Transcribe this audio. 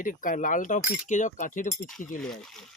এটা লালটাও পিচকে যাও, কাঠিটাও পিচকে চলে আসবে।